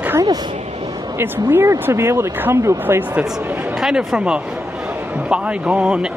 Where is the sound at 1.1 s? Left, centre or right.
Right.